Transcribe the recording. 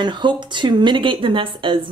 And hope to mitigate the mess as